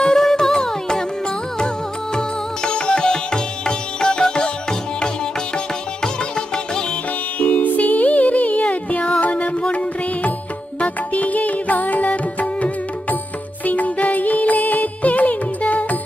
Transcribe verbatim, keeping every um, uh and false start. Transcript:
அருள்வாயம்மா. சீரிய தியானம் ஒன்றே பக்தியை வளர்க்கும், சிந்தையிலே தெளிந்த.